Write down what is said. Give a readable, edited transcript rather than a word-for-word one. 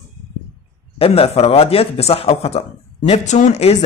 املأ الفراغات ديت بصح أو خطأ. Neptune is.